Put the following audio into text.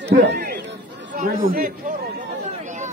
بیا.